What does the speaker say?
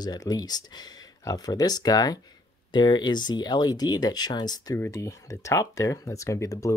At least. For this guy, there is the LED that shines through the top there. That's going to be the blue.